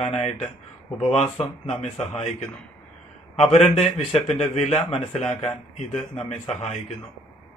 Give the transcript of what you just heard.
ഉപവാസം നമ്മെ സഹായിക്കുന്നു. അപരന്റെ വിശപ്പിന്റെ വില മനസ്സിലാക്കാൻ ഇത് നമ്മെ സഹായിക്കുന്നു.